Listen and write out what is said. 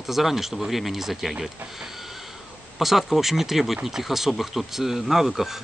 Это заранее, чтобы время не затягивать. Посадка, в общем, не требует никаких особых тут навыков.